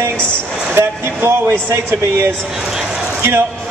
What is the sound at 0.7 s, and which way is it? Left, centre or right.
A man's voice, right.